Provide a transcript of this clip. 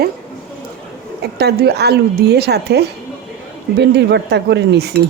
একটা দুই আলু দিয়ে সাথে ভেন্ডির ভর্তা করে নিছি।